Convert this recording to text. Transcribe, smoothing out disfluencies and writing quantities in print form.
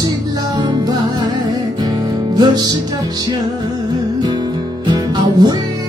Long by the seduction. I